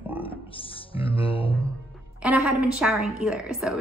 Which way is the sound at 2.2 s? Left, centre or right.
Centre.